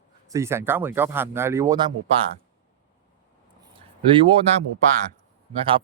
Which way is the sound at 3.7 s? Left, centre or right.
Centre.